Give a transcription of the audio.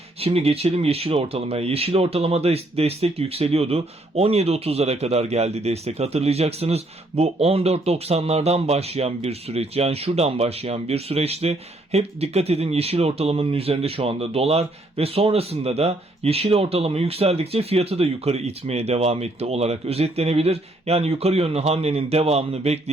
Şimdi geçelim yeşil ortalamaya. Yeşil ortalamada destek yükseliyordu. 17.30'lara kadar geldi destek. Hatırlayacaksınız, bu 14.90'lardan başlayan bir süreç. Yani şuradan başlayan bir süreçti. Hep dikkat edin, yeşil ortalamanın üzerinde şu anda dolar ve sonrasında da yeşil ortalama yükseldikçe fiyatı da yukarı itmeye devam etti olarak özetlenebilir. Yani yukarı yönlü hamlenin devamını bekleyebiliriz.